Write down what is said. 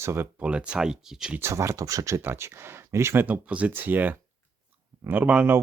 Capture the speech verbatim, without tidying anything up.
Polecajki, czyli co warto przeczytać. Mieliśmy jedną pozycję normalną.